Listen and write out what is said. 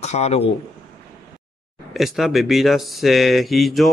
Caro. Esta bebida se hizo.